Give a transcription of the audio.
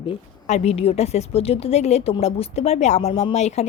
আর ভিডিওটা শেষ পর্যন্ত দেখলে তোমরা বুঝতে পারবে আমার মাম্মা এখানে।